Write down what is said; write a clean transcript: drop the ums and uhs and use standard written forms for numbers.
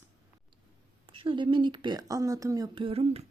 Şöyle minik bir anlatım yapıyorum.